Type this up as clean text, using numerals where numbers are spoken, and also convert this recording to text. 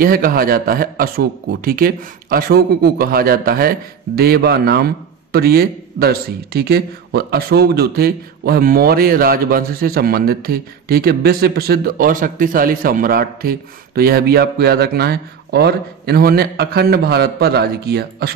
यह कहा जाता है अशोक को, ठीक है। अशोक को कहा जाता है देवानाम प्रियदर्शी, ठीक है। और अशोक जो थे वह मौर्य राजवंश से संबंधित थे, ठीक है। विश्व प्रसिद्ध और शक्तिशाली सम्राट थे, तो यह भी आपको याद रखना है। और इन्होंने अखंड भारत पर राज किया।